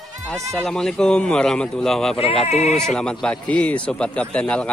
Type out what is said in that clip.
Assalamualaikum warahmatullahi wabarakatuh. Selamat pagi Sobat Kapten.